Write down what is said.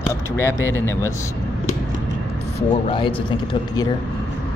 Up to Rapid, and it was 4 rides I think it took to get her.